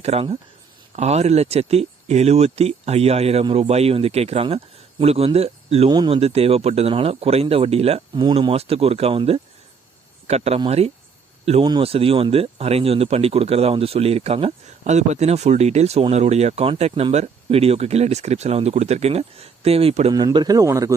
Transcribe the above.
கேட்குறாங்க. 6,75,000 ரூபாய் வந்து கேட்குறாங்க. உங்களுக்கு வந்து லோன் வந்து தேவைப்பட்டதுனால குறைந்த வட்டியில் 3 மாதத்துக்கு ஒருக்கா வந்து கட்டுற மாதிரி லோன் வசதியும் வந்து அரேஞ்ச் வந்து பண்ணி கொடுக்குறதா வந்து சொல்லியிருக்காங்க. அது பற்றின ஃபுல் டீட்டெயில்ஸ், ஓனருடைய கான்டாக்ட் நம்பர் வீடியோக்கு கீழே டிஸ்கிரிப்ஷனில் வந்து கொடுத்துருக்குங்க. தேவைப்படும் நண்பர்கள் ஓனருக்கு.